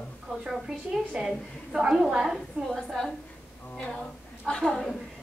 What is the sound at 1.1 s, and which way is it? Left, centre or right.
Speech, right.